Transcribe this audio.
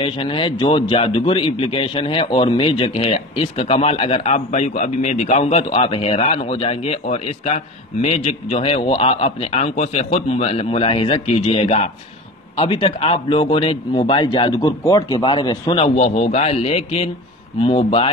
है जो जादूगर एप्लीकेशन है और मैजिक है। इसका कमाल अगर आप भाई को अभी मैं दिखाऊंगा तो आप हैरान हो जाएंगे और इसका मैजिक जो है वो आप अपने आंखों से खुद मुलाहिजा कीजिएगा। अभी तक आप लोगों ने मोबाइल जादूगर कोड के बारे में सुना हुआ होगा, लेकिन मोबाइल।